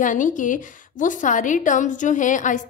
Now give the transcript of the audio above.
यानी कि वो सारी टर्म्स जो हैं।